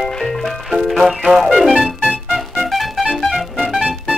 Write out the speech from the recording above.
(no speech)